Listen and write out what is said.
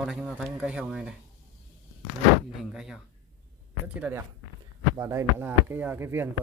Đây chúng ta thấy cái heo này này. Đấy, in hình cái heo rất chi là đẹp. Và đây nữa là cái viên của.